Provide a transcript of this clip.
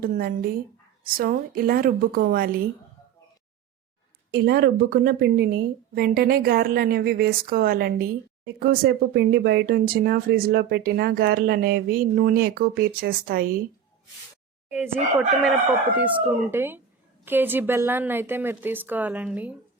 ఉంటుందండి. సో ఇలా రుబ్బుకోవాలి. ఇలా రుబ్బుకున్న పిండిని వెంటనే గారెలు అనేవి వేసుకోవాలండి. ఎక్కువసేపు పిండి బయట ఉంచినా ఫ్రిడ్జ్లో పెట్టినా గారెలు అనేవి నూనె ఎక్కువ పీల్చేస్తాయి. కేజీ పొట్టు మినపప్పు తీసుకుంటే కేజీ బెల్లాన్ని అయితే మీరు తీసుకోవాలండి.